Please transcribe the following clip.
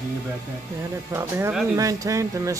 About that. Yeah, they probably haven't maintained them as